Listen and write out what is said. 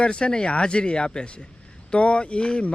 છે ને એ હાજરી આપે છે. તો એ.